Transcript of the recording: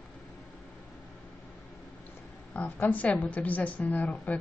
В конце будет обязательно.